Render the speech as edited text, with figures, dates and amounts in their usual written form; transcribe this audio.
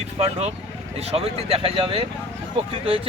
Fund হোক, এই সবেতেই দেখা যাবে উপকৃত হয়েছে।